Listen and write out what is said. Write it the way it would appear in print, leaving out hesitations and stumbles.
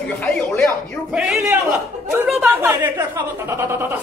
还有亮，你说没亮了，猪猪帮这差不多，哒哒哒哒哒哒。